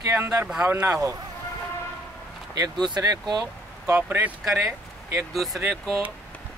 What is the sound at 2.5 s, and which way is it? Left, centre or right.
Speech, right.